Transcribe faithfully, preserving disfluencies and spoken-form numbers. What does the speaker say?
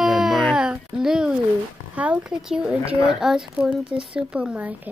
Lulu, how could you enjoy us from the supermarket?